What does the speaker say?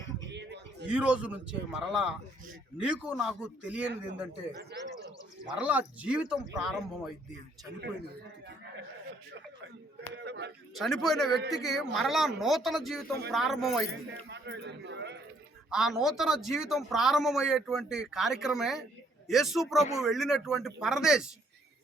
ఈ రోజు నుంచే మరలా నీకు నాకు తెలియనిది ఏంటంటే మరలా జీవితం ప్రారంభమైద్ది. చనిపోయిన వ్యక్తికి మరలా నూతన జీవితం ప్రారంభమైద్ది. ఆ నూతన జీవితం ప్రారంభమయ్యేటువంటి కార్యక్రమే యేసు ప్రభు వెళ్ళినటువంటి పరదేశ్.